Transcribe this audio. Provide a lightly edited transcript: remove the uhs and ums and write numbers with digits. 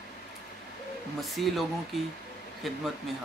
मसीह लोगों की खिदमत में।